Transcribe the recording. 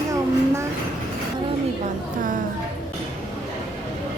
없나? 사람이 많다.